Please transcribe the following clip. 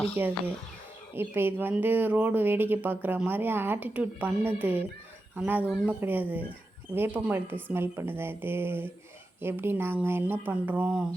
பிடிக்காது. இப்போ இது வந்து ரோடு வேடிக்கை பார்க்குற மாதிரி ஆட்டிடியூட் பண்ணுது. ஆனால் அது உண்மை கிடையாது. வேப்பமரத்தை ஸ்மெல் பண்ணுதா இது? எப்படி நாங்கள் என்ன பண்ணுறோம்?